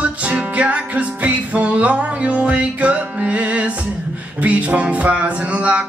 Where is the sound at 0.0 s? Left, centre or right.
Right.